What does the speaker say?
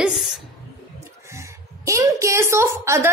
In case of other